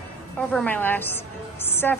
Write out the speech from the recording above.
Over my last several